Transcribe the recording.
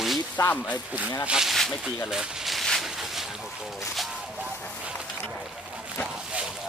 ยิปซัมไอ้กลุ่มเนี้ยนะครับ ไม่ตีกันเลย งานโฮโก ใหญ่